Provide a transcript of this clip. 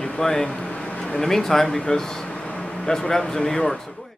Playing in the meantime, because that's what happens in New York. So go ahead.